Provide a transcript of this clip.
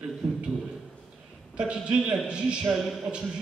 Kultury. Taki dzień jak dzisiaj oczywiście.